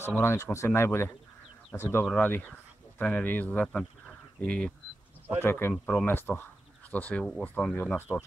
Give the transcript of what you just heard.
Sam u Radničkom sve najbolje, da se dobro radi, trener je izuzetan i očekujem prvo mesto, što se uostalom i od nas to očekuje.